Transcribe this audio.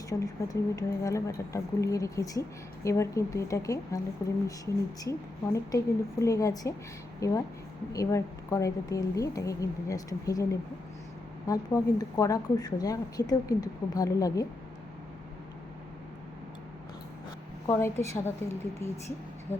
40-45 minute হয়ে গেল, ব্যাটারটা গুলিয়ে রেখেছি। এবার কিন্তু এটাকে ভালো করে মিশিয়ে নিচ্ছি। অনেকটাই কিন্তু ফুলে গেছে। এবার এবার কড়াইতে তেল দিয়ে এটাকে কিন্তু জাস্ট ভেজে নেব। মালপোয়া কিন্তু করা খুব সোজা, খেতেও কিন্তু খুব ভালো লাগে। কড়াইতে সাদা তেল দিয়ে দিয়েছি। সাদা।